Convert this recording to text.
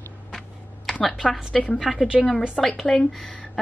Like plastic and packaging and recycling.